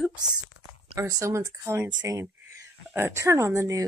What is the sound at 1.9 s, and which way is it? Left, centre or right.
Speech, right.